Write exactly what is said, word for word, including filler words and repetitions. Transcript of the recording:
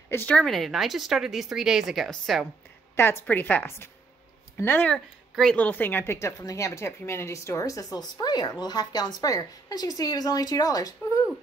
It's germinated, and I just started these three days ago, so that's pretty fast. Another great little thing I picked up from the Habitat for Humanity store is this little sprayer, little half gallon sprayer. As you can see, it was only two dollars. Woohoo!